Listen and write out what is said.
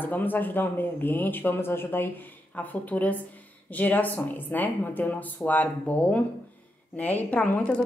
Vamos ajudar o meio ambiente, vamos ajudar aí a futuras gerações, né? Manter o nosso ar bom, né? E para muitas